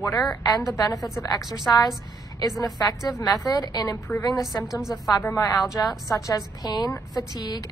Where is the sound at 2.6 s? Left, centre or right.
Left.